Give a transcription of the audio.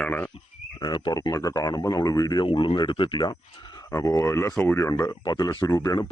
ആണ്. പുറത്തുനിന്നൊക്കെ കാണുമ്പോൾ നമ്മൾ വീഡിയോ ഉള്ളിൽ നിന്ന് എടുത്തിട്ടില്ല. അപ്പോൾ എല്ലാ സൗകര്യമുണ്ട്. 10 ലക്ഷം രൂപയാണ്.